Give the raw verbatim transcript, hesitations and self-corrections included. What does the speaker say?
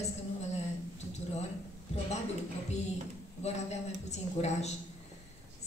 În numele tuturor, probabil copiii vor avea mai puțin curaj.